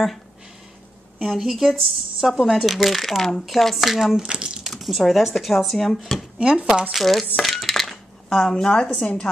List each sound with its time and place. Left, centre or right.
1.3 s speech: centre
2.4 s speech: centre
4.3 s a sound: centre
4.6 s speech: centre
6.3 s speech: centre
6.9 s speech: centre
7.4 s coin: centre
8.4 s a woman's voice: centre